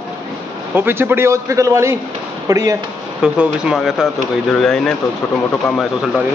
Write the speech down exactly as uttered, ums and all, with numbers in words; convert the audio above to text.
वो पीछे पड़ी है हॉस्पिटल वाली पड़ी है। तो तो ऑफिस में आ गया था, तो कहीं इधर गया इन्हें, तो छोटो मोटो काम है तो चल रहा।